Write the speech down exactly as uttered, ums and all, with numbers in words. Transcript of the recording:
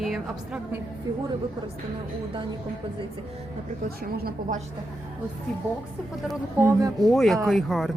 Абстрактні фігури використані у даній композиції. Наприклад, ще можна побачити ось ці бокси подарункові. Мгм. О, який гарний.